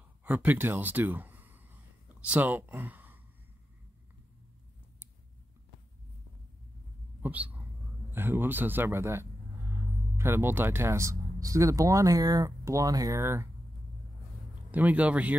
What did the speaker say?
Or pigtails do. So, whoops. Whoops, sorry about that. Try to multitask. So we got the blonde hair, blonde hair. Then we go over here.